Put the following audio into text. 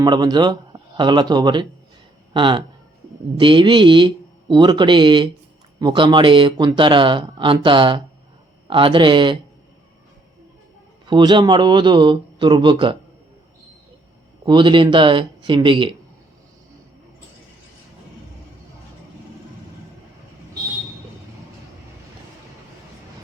ಮಾಡಿ ಬಂದಿದ್ದು ಹಗಲ ತೊಗೊಬರ್ರಿ. ಹಾಂ, ದೇವಿ ಊರ ಕಡೆ ಮುಖ ಮಾಡಿ ಕುಂತಾರ ಅಂತ. ಆದರೆ ಪೂಜೆ ಮಾಡುವುದು ತುರ್ಬುಕ ಕೂದಲಿಂದ ಸಿಂಬಿಗೆ.